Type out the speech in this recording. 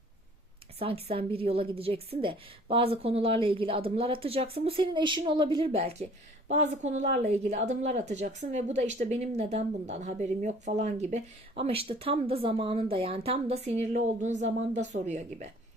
Sanki sen bir yola gideceksin de bazı konularla ilgili adımlar atacaksın. Bu senin eşin olabilir belki. Bazı konularla ilgili adımlar atacaksın ve bu da işte benim neden bundan haberim yok falan gibi. Ama işte tam da zamanında, yani tam da sinirli olduğun zamanda soruyor gibi.